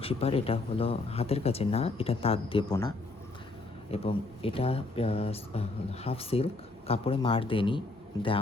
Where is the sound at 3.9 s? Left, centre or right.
Centre.